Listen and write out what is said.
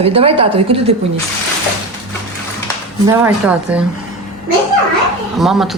Віддавай татові, куди ти поніс? Давай, тати. Мама тут.